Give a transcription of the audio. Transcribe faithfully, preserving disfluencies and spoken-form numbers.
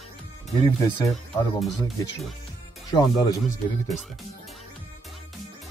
Geri vitese arabamızı geçiriyoruz. Şu anda aracımız geri viteste.